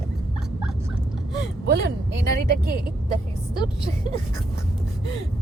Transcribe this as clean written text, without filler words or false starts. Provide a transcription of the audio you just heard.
বলুন, এই নারীটা কে? দেখিস।